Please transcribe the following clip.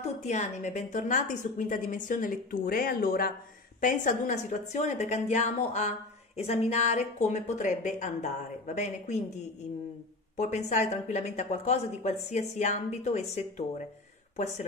Tutti anime, bentornati su Quinta Dimensione Letture. Allora, pensa ad una situazione perché andiamo a esaminare come potrebbe andare, va bene? Quindi puoi pensare tranquillamente a qualcosa di qualsiasi ambito e settore. Può essere